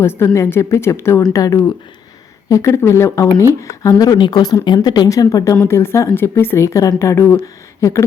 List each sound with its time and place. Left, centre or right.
0.0 s a woman's voice: left
1.3 s a woman's voice: left
5.6 s a woman's voice: left